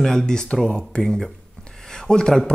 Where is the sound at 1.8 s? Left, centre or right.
Centre.